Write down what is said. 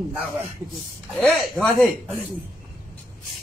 Jabate.